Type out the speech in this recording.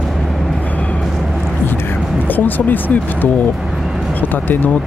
いいね。コンソメスープとホタテの。